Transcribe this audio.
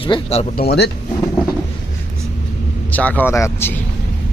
আসবে, তারপর তোমাদের চা খাওয়া দেখাচ্ছি।